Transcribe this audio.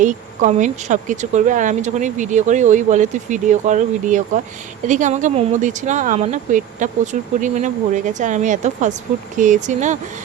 Comment সব কিছু করবে। আর আমি যখনই ভিডিও করি ওই বলে তুই ভিডিও কর, ভিডিও কর। এদিকে আমাকে মোমো দিচ্ছিল, আমার না পেটটা প্রচুর পরিমাণে ভরে গেছে, আর আমি এত ফাস্টফুড খেয়েছি না।